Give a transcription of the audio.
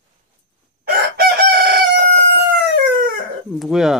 누구야?